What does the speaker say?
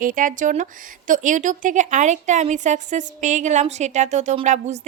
এটার জন্য। তো ইউটিউব থেকে আরেকটা আমি সাকসেস পেয়ে গেলাম, সেটা তো তোমরা বুঝতে।